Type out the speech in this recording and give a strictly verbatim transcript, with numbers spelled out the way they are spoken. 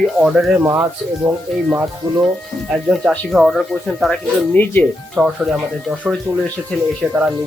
অর্ডারের মাছ এবং এই মাছগুলো একজন চাষি ভাই অর্ডার করেছেন, তারা কিন্তু নিজে সরাসরি আমাদের যশোরে চলে এসেছেন, এসে তারা।